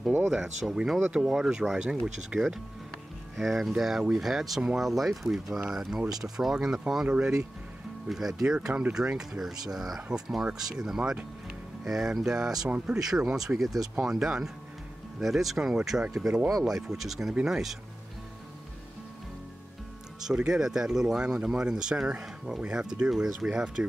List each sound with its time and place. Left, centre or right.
0.3 s speech: centre
8.1 s speech: centre
11.0 s speech: centre
11.8 s speech: centre
20.2 s speech: centre